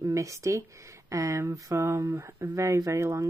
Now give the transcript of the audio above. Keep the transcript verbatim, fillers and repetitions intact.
Misty um, from a very, very long